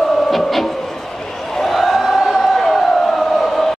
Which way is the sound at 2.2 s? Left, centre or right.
Centre.